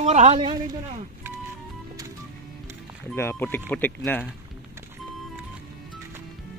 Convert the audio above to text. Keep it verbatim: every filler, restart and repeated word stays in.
Hali-hali doon ah. Wala, putik-putik na.